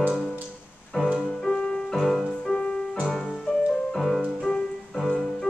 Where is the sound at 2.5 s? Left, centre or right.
Centre.